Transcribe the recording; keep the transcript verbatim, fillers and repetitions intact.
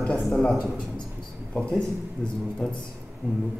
Această latură. Ce am spus. Poftiți? Dezvoltați un lucru.